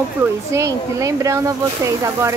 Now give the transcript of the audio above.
Flui. Gente, lembrando a vocês agora